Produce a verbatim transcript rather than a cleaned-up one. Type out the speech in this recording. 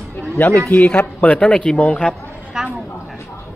ย้ำอีกทีครับ เปิดตั้งแต่กี่โมงครับ เก้าโมงค่ะ